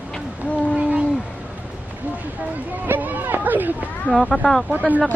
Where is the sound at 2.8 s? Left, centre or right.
Right.